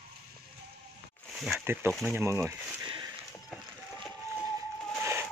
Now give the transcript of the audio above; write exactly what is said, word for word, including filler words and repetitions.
Rồi, tiếp tục nữa nha mọi người.